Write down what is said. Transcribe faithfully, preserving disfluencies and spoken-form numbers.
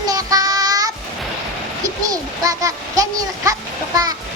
เลยครับ คลิปนี้บักลาก็แค่นี้นะครับบักลา